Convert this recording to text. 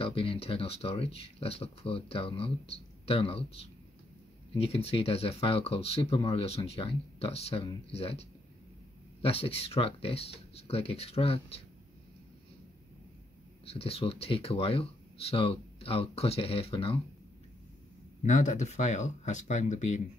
That'll be in internal storage. Let's look for downloads. And you can see there's a file called Super Mario Sunshine.7z. Let's extract this. So click extract. So this will take a while. So I'll cut it here for now. Now that the file has finally been